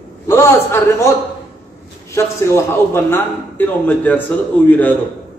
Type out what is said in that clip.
Labadaas arrimood shaksiga waxaa u bannaan inuu majeersado, uu yidhaahdo.